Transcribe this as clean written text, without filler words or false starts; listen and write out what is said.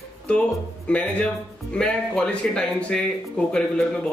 तो मैं कॉलेज के टाइम से को करिकुलर में बहुत।